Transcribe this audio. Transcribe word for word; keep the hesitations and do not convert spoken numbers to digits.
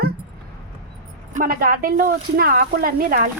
మన గార్డెన్లో వచ్చిన ఆకులన్నీ రాలి.